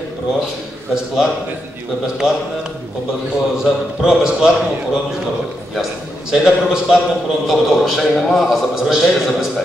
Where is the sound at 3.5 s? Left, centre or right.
Centre.